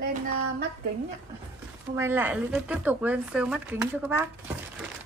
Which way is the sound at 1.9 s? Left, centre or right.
Centre.